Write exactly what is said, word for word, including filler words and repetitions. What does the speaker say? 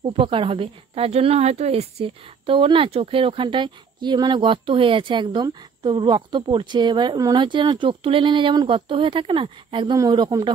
উপকার হবে, তার জন্য হয়তো এসছে। তো ওর না চোখের ওখানটায় কি মানে গর্ত হয়ে আছে একদম, তো রক্ত পড়ছে। এবার মনে হচ্ছে যেন চোখ তুলে নিলে যেমন গর্ত হয়ে থাকে না, একদম ওই রকমটা।